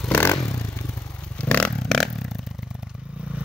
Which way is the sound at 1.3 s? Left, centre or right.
Left.